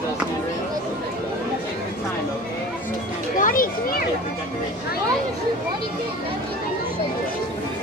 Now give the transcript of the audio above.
Take your time, okay? Buddy, come here.